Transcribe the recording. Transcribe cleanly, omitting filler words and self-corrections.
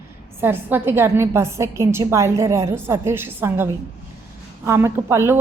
సరస్వతిగారిని బస్సెక్కించి బయలుదేరారు సతీష్, సంఘవి. ఆమెకు పళ్ళు.